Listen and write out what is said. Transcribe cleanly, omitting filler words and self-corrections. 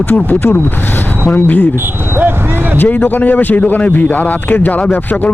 প্রচুর প্রচুর মানে ভিড়, যেই দোকানে যাবে সেই দোকানে ভিড়। আর আজকে যারা ব্যবসা করবে।